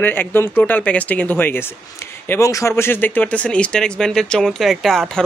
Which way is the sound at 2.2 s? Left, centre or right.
Left.